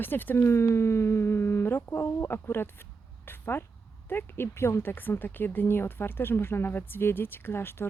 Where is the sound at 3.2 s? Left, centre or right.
Left.